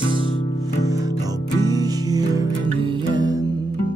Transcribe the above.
I'll be here in the end.